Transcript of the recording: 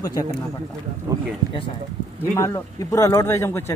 हमको चेक करना पड़ता है। ओके। ऐसा है। ये मान लो ये पूरा लोट वाइज हमको चेक।